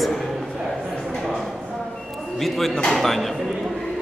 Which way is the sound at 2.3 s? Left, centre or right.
Centre.